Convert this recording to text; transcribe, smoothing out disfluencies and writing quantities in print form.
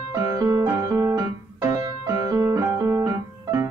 (no speech)